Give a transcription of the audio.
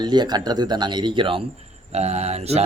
பள்ளியை கட்டுறதுக்கு தான் நாங்கள் இருக்கிறோம்.